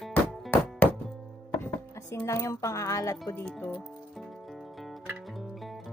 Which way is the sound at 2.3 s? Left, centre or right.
Left.